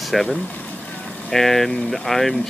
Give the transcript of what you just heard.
7, and I'm